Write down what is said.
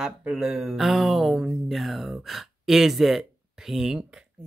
Blue. Oh, no. Is it pink?